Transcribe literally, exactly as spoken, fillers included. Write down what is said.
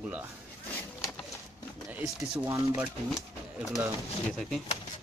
এগুলা stitch one বা two এগুলা দিয়ে থাকি।